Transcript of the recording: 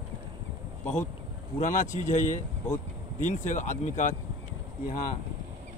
बहुत पुराना चीज़ है ये, बहुत दिन से आदमी का यहाँ।